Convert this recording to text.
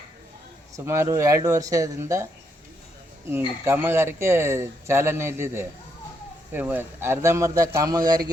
ಸುಮಾರು 2 ವರ್ಷದಿಂದ ಕಾಮಗಾರಿಕೆ ಚಾಲನೆಯಲ್ಲಿದೆ. ಅರ್ಧಂಬರ್ಧ ಕಾಮಗಾರಿಗೆ.